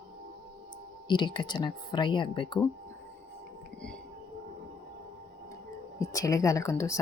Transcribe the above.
ಹೀರೆಕಾಯಿ ಚೆನ್ನಾಗಿ ಫ್ರೈ ಆಗಬೇಕು. ಈ ಚಳಿಗಾಲಕ್ಕಂತೂ.